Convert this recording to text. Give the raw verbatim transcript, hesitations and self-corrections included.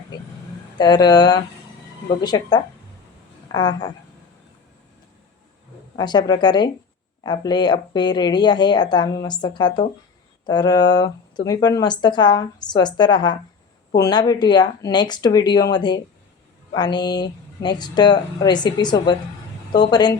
तर बघू शकता, आहा, अशा प्रकारे आपले अप्पे रेडी आहे. आता आम्ही मस्त खातो. तर तुम्ही पण मस्त खा, स्वस्थ राहा. पुन्हा भेटूया नेक्स्ट व्हिडिओमध्ये आणि नेक्स्ट रेसिपीसोबत. तोपर्यंत.